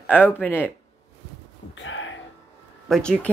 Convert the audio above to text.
Open it. Okay. But you can't.